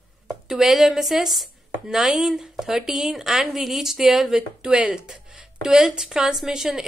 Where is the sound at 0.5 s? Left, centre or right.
Centre.